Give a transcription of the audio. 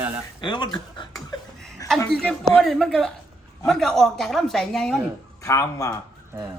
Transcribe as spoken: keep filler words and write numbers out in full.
เออมันก็ อันขี้ไก่โป้นี่มันก็มันก็ออกจากลำไส้ใหญ่มัน ถามว่า เออ